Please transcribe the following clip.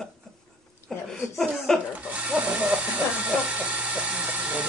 That was just hysterical.